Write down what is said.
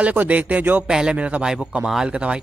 वाले को देखते हैं जो पहले मिला था भाई, वो कमाल का था भाई।